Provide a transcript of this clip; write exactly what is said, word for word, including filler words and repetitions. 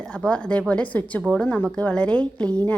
അപ്പോൾ അതേപോലെ സ്വിച്ച് ബോർഡും നമുക്ക് വളരെ ക്ലീനായി.